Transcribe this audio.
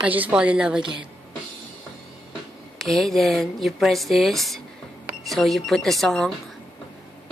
I just fall in love again. Okay, then you press this. So you put the song.